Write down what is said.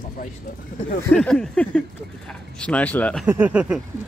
My bracelet. Got detached. Schneislet.